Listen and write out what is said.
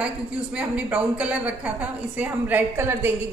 क्योंकि उसमें हमने ब्राउन कलर रखा था, इसे हम रेड कलर देंगे।